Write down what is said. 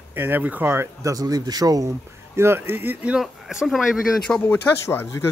And every car doesn't leave the showroom. You know, sometimes I even get in trouble with test drives because